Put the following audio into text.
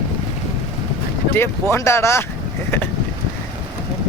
டே போண்டாடா.